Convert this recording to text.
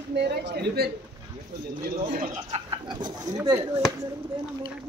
मेरा ही।